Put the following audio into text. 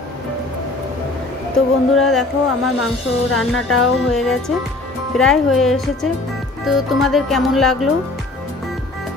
তো বন্ধুরা দেখো, আমার মাংস রান্নাটাও হয়ে গেছে, প্রায় হয়ে এসেছে। তো তোমাদের কেমন লাগলো?